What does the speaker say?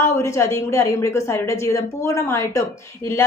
ഒരു ചതിയും കൂടി അറിയുമ്പോഴേക്കും സരിയുടെ ജീവിതം പൂർണ്ണമായിട്ടും.